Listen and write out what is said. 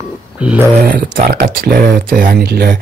طريقة يعني.